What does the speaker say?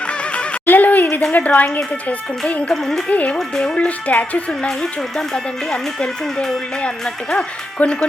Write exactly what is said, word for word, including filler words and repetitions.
పిల్లలు ఈ విధంగా డ్రాయింగ్ అయితే చేసుకుంటే ఇంకా ముందుకి ఏవో దేవుళ్ళు స్టాచ్యూస్ ఉన్నాయి, చూద్దాం పదండి. అన్ని తెలిసిన దేవుళ్ళే అన్నట్టుగా కొన్ని కొన్ని.